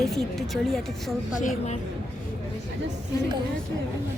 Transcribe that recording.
ಇತ್ತು, ಚಳಿ ಆಗ್ತಿತ್ತು ಸ್ವಲ್ಪ.